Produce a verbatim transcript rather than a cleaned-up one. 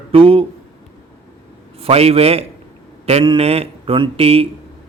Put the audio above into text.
Two, five, ten, twenty.